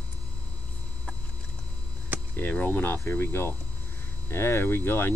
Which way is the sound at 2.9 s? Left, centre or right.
Left.